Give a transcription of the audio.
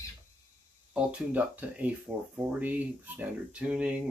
All tuned up to A440, standard tuning.